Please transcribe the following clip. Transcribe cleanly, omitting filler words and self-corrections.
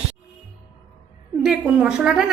দেখুন মশলাটা।